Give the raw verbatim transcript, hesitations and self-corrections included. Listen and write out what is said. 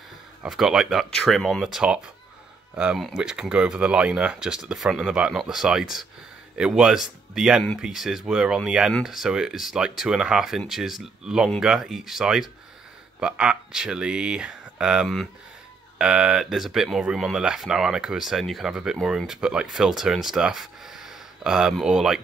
I've got like that trim on the top, um, which can go over the liner just at the front and the back, not the sides. It was, the end pieces were on the end, so it is like two and a half inches longer each side. But actually, um, uh, there's a bit more room on the left now. Annika was saying you can have a bit more room to put like filter and stuff, um, or like